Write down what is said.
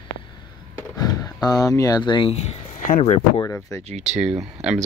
Yeah, they had a report of the G2.